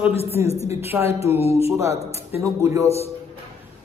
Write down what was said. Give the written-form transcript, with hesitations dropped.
All these things still dey try to so that they no go just.